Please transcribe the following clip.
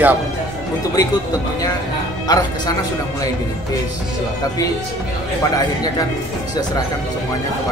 Siap. Untuk berikut tentunya arah ke sana sudah mulai dirintis, tapi pada akhirnya kan saya serahkan semuanya kepada.